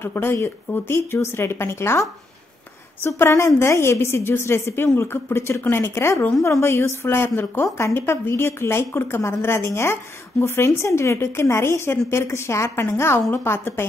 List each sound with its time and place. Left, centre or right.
0.0 s a woman's voice: left
3.2 s a woman's voice: left
7.6 s speech: left
7.9 s a woman's voice: left